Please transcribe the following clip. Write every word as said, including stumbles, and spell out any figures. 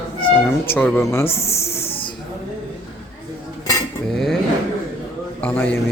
Sanırım çorbamız ve ana yemeği.